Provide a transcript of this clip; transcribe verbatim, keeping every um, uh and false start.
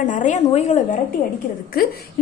நிறைய நோய்களை விரட்டி அடிக்கிறதுக்கு.